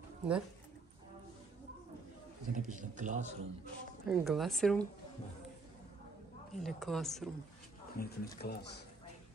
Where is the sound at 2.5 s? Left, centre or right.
Right.